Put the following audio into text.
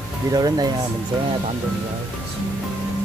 Video đến đây mình sẽ tạm dừng lại.